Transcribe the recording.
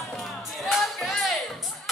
Okay.